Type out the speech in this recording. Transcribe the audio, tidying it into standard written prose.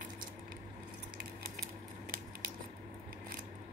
(no speech)